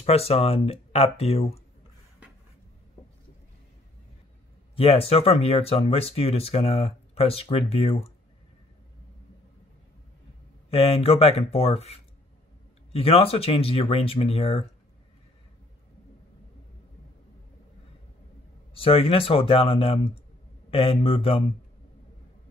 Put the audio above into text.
Press on app view. Yeah, so from here it's on list view, just gonna press grid view and go back and forth. You can also change the arrangement here. So you can just hold down on them and move them.